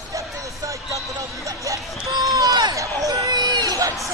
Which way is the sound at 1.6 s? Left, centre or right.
Right.